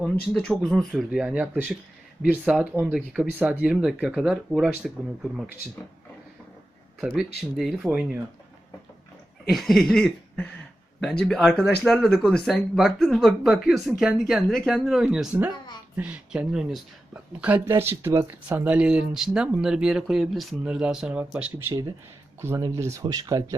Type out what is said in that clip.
Onun için de çok uzun sürdü. Yani yaklaşık 1 saat 10 dakika, 1 saat 20 dakika kadar uğraştık bunu kurmak için. Tabii şimdi Elif oynuyor. Elif, bence bir arkadaşlarla da konuş. Sen baktın, bakıyorsun kendi kendine, kendin oynuyorsun ha? Evet. Kendin oynuyorsun. Bak bu kalpler çıktı bak sandalyelerin içinden. Bunları bir yere koyabilirsin. Bunları daha sonra bak başka bir şeyde kullanabiliriz. Hoş kalpler.